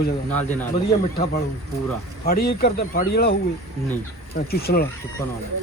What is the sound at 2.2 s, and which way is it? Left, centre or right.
Speech, left.